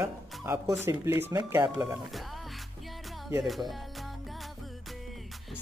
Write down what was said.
आपको सिंपली इसमें कैप लगाना पड़ेगा। ये देखो यार।